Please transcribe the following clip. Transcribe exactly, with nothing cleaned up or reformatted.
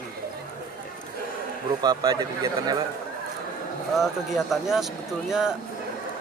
Berupa apa aja kegiatannya, Pak? Uh, kegiatannya sebetulnya.